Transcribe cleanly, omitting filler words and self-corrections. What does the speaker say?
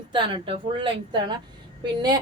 ആണ് കേട്ടോ, full length ആണ്. പിന്നെ.